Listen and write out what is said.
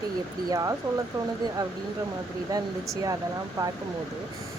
எப்படியா சொல்ல தோணுது அப்படின்ற மாதிரி தான் இருந்துச்சு அதெல்லாம் பார்க்கும்போது.